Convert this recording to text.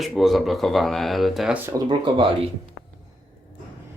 Było zablokowane, ale teraz odblokowali.